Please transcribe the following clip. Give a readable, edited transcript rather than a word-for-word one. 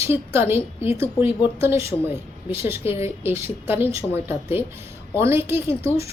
শীতকালীন ঋতু পরিবর্তনের সময়, বিশেষ করে এই শীতকালীন সময়টাতে অনেকে কিন্তু